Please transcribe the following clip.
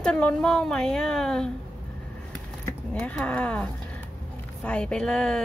จะล้นหม้อไหมอ่ะ เนี่ยค่ะ ใส่ไปเล